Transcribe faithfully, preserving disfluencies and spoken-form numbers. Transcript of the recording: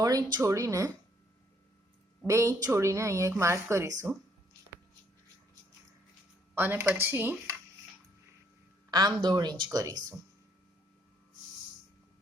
દોઢ ઇંચ છોડીને, બે ઇંચ છોડીને અહીંયા એક માર્ક કરીશું અને પછી આમ દોઢ ઇંચ કરીશું.